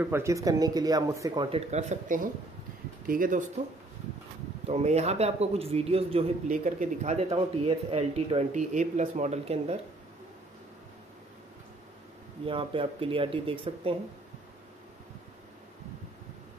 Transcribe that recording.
Purchase करने के लिए आप मुझसे कांटेक्ट कर सकते हैं। ठीक है दोस्तों, तो मैं यहाँ पे आपको कुछ वीडियोस जो है प्ले करके दिखा देता हूँ TSLT20A+ model के अंदर। यहाँ पे आप क्लियरिटी देख सकते हैं।